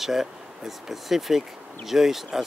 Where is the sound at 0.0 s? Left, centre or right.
Centre.